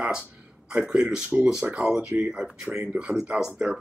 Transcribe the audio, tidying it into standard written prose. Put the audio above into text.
I've created a school of psychology. I've trained 100,000 therapists.